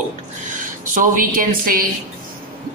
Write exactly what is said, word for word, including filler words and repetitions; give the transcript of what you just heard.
So we can say.